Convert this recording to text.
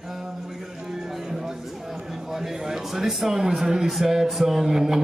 We're going to do anyway. So this song was a really sad song, and then.